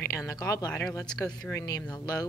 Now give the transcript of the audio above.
And the gallbladder. Let's go through and name the lobes.